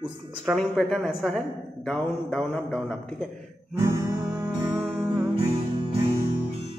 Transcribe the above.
उस strumming pattern ऐसा है, down down up down up, ठीक है।